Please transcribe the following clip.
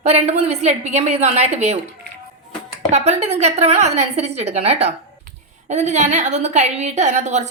ഒരു 2-3 വിസിലടുപ്പിക്കുമ്പോൾ ഇത് നന്നായിട്ട് വേവും. കപ്പലണ്ടി നിങ്ങൾക്ക് എത്ര വേണോ അതിനനുസരിച്ചിട്ട് എടുക്കണം കേട്ടോ. എന്നിട്ട് ഞാൻ അതൊന്ന് കഴുകിയിട്ട് അതിനകത്ത് കുറച്ച്